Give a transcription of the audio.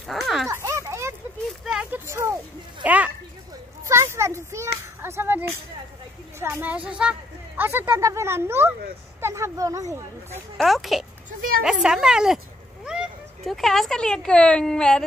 Ah. Så 1-1, fordi begge to. Ja. Først vandt Sofia, og så var det Thomas, og så den, der vinder nu, den har vundet helt. Okay. Så vi har Hvad så, Malle? Du kan også godt lide at gynge. Hvad er det?